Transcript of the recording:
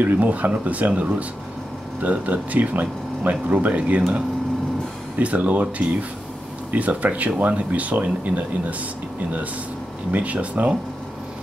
Remove 100% of the roots, the teeth might grow back again. This is the lower teeth. This is a fractured one we saw in the image just now.